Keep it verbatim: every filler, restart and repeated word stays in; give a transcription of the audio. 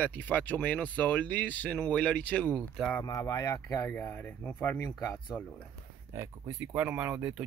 Ti faccio meno soldi se non vuoi la ricevuta, ma vai a cagare, non farmi un cazzo allora. Ecco, questi qua non mi hanno detto.